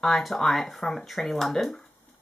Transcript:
Eye to Eye from Trinny London.